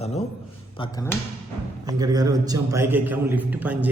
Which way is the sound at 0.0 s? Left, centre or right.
Left.